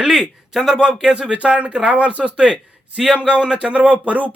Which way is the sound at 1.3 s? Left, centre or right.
Right.